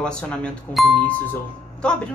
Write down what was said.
Relacionamento com o Vinícius, eu tô abrindo.